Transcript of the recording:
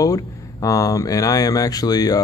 And I am actually